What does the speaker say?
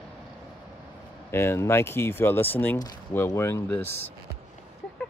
And Nike, if you're listening, we're wearing this.